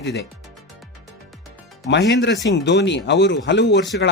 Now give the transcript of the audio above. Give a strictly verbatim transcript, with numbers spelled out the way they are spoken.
ಮಹೇಂದ್ರ ಸಿಂಗ್ ಧೋನಿ ಅವರು ಹಲವು ವರ್ಷಗಳ.